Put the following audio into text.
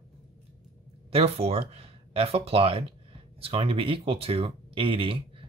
Therefore, F applied is going to be equal to 80